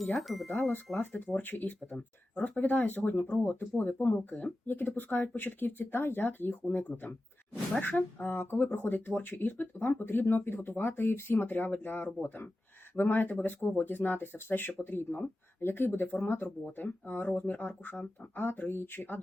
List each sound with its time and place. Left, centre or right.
0.0 s speech: centre
0.9 s speech: centre
1.3 s speech: left
15.6 s speech: left